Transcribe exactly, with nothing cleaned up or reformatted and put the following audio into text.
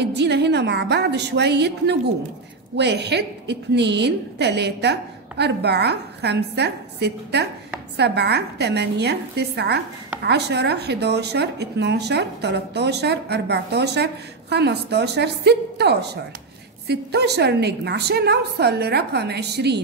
مدينا هنا مع بعض شوية نجوم، واحد اتنين تلاتة أربعة خمسة ستة سبعة تمانية تسعة عشرة حداشر اتناشر تلاتاشر أربعتاشر خمستاشر ستاشر، ستاشر نجم. عشان أوصل لرقم عشرين.